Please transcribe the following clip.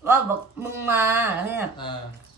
ว่าบอกมึงมาเนี่ย เออ